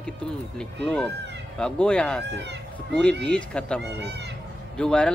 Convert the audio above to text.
कि तुम निकलो, भागो यहाँ से, तो पूरी रीच खत्म हो गई। जो वायरल।